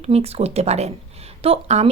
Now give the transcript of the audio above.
Mix করতে পারেন। তো আমি